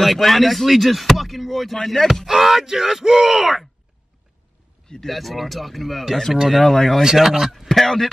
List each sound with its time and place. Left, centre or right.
0.0 s speech: centre
2.2 s speech: centre
5.0 s speech: centre
7.0 s speech: centre
7.5 s speech: centre